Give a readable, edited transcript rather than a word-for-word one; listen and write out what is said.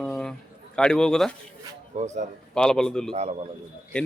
కాడి పోవు కదా? సార్. పాల పళ్ళదుళ్ళు. పాల. ఎన్ని?